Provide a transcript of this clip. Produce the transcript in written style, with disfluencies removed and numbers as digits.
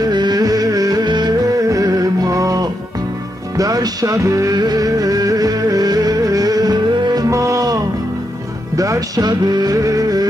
ما، در شب ما، در شب.